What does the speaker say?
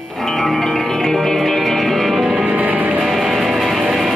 (no speech)